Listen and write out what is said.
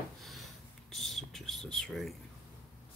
Just adjust this right.